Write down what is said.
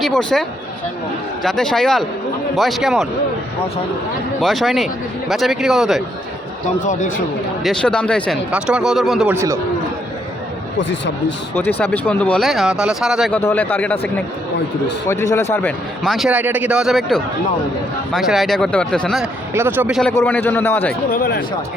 কি পড়ছে? যাতে সাইওয়াল। বয়স কেমন? বয়স হয়নি। বেচা বিক্রি কততে? দাম 150। 150 দাম চাইছেন। কাস্টমার কত দূর পর্যন্ত বলছিল? 25-26। 25-26 পর্যন্ত বলে। তাহলে ছাড়া যায় কত হলে? টার্গেট আছে কি? 35। 35 হলে ছাড়বেন। মাংসের আইডিয়াটা কি দেওয়া যাবে একটু? না। মাংসের আইডিয়া করতে পারতেছেন না। এগুলো তো 24 সালে কোরবানির জন্য নেওয়া যায়।